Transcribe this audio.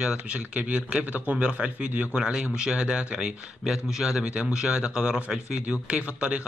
بشكل كبير، كيف تقوم برفع الفيديو يكون عليه مشاهدات، يعني 100 مشاهدة، 200 مشاهدة قبل رفع الفيديو، كيف الطريقة.